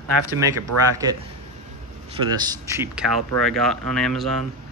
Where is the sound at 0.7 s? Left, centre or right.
Right.